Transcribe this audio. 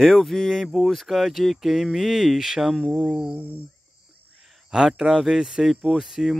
Eu vim em busca de quem me chamou. Atravessei por cima.